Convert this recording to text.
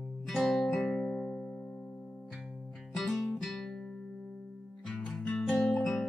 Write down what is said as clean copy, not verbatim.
(no speech)